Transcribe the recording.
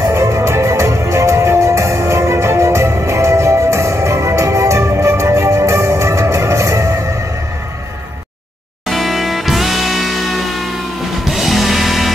(no speech)